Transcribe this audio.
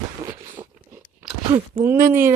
먹는 일.